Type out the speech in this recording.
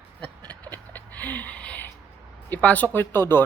Ipasok ko ito doon.